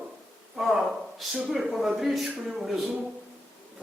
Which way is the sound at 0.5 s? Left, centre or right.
Centre.